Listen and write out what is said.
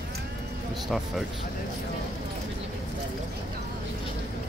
Good stuff, folks.